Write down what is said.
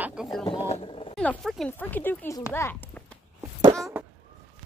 Back of your mom. In the freaking frickadookie's was that? Huh?